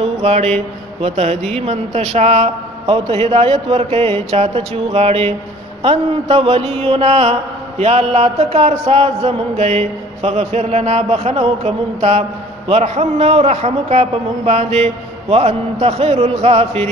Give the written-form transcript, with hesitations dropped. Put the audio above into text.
وغواړي، وتهدي من تشاء، او ته هدایت ورکې چاته چې وغواړي. انت ولینا، یا الله ته کارساز زمونږ یې، فغفر لنا، بخښنه وکړه مونږ ته، وارحمنا، او رحم وکړه په مونږ باندې، وانت خیر الغافرین.